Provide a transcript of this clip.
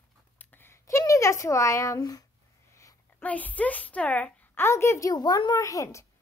Can you guess who I am? My sister. I'll give you one more hint.